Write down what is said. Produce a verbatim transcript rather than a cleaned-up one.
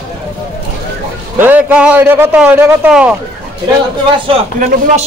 এ কাহা, এটা কত? এটা কত? তিরানব্বই পাঁচশো। তিরানব্বই।